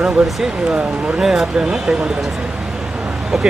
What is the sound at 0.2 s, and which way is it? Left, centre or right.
Speech, centre.